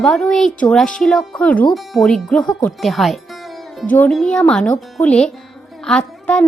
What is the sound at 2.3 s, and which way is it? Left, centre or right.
Speech, centre.